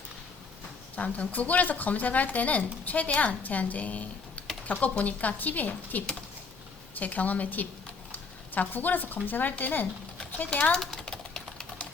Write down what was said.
자, 아무튼 구글에서 검색할 때는 최대한 제가 이제 겪어보니까 팁이에요. 팁. 제 경험의 팁. 자, 구글에서 검색할 때는 최대한